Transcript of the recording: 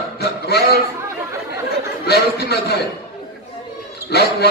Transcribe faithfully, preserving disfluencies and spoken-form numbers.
Ralph, you are wasting my time. Last one.